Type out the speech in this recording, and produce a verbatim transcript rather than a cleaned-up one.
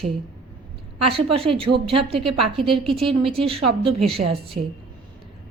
আশেপাশে ঝোপঝাপ থেকে পাখিদের কিচিরমিচির শব্দ ভেসে আসছে।